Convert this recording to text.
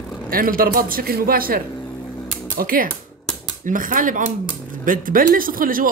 اعمل ضربات بشكل مباشر. Okay، المخالب عم بتبلش تدخل لجوا.